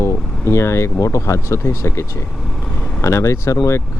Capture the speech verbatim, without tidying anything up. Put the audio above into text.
અહીંયા એક મોટો હાદસો થઈ શકે છે. અને અમૃતસરનું એક.